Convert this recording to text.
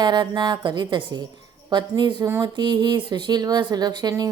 आराधना करीत असे. पत्नी सुमती ही सुशील व सुलक्षणी.